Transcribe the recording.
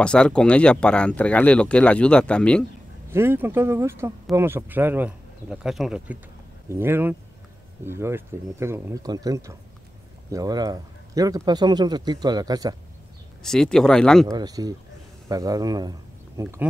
Pasar con ella para entregarle lo que es la ayuda también. Sí, con todo gusto. Vamos a pasar a la casa un ratito. Vinieron y yo me quedo muy contento. Y ahora quiero que pasamos un ratito a la casa. Sí, tío Froilán. Ahora sí, para dar una, ¿cómo?